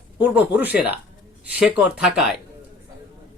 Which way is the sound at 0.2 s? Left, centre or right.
Centre.